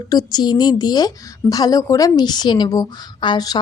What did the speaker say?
একটু চিনি দিয়ে ভালো করে মিশিয়ে নেব। আর সব।